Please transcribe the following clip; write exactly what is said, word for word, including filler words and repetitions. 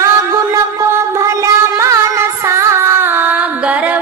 मागू नको भल्या मानसा. गर्व.